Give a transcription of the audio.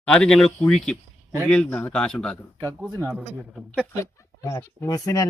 ആദ്യം ഞങ്ങൾ കുഴിക്കും, കുഴിയിൽ നിന്നാണ് കാശുണ്ടാക്കുന്നത്. കക്കൂസിനാണ്. കക്കൂസിനല്ല.